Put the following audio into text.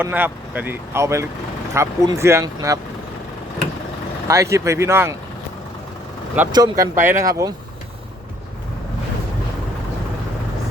นะครับก็ที่เอาไปขับอุ่นเครื่องนะครับ ถ่ายคลิปให้พี่น้อง รับชมกันไปนะครับผม